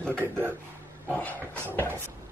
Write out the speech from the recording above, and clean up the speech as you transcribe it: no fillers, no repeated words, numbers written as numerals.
Look at that. Oh, so nice.